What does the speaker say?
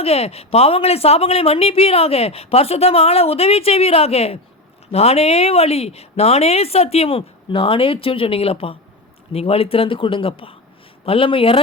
பாவங்களை சாபங்களை மன்னிப்பீராக. பரிசுத்தம் ஆள உதவி செய்வீராக. நானே வழி, நானே சத்தியமும் நானே சொன்னீங்களப்பா. நீங்கள் வழி திறந்து கொடுங்கப்பா. வல்லமை.